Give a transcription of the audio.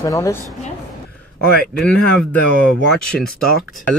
On this? Yes. All right, didn't have the watch in stock.